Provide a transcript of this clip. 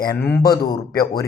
80 ഉറുപ്പ്യ ഒരു.